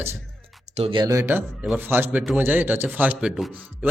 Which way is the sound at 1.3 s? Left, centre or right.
Right.